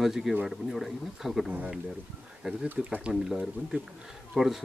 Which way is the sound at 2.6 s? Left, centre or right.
Right.